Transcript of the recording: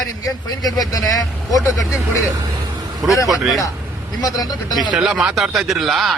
ನಿಮ್ಗೇನ್ ಫೈನ್ ಕಟ್ಬೇಕು ತಾನೆ? ಕೋರ್ಟ್ ಕಟ್ತೀನಿ, ಕೊಡಿ. Proof ಕೊಡ್ರಿ. ನಿಮ್ಮ ಹತ್ರ ಅಂದ್ರೆ ಕಟ್ಟಲ್ಲ. ಇಷ್ಟೆಲ್ಲ ಮಾತಾಡ್ತಾ ಇದ್ದೀರಲ್ಲ.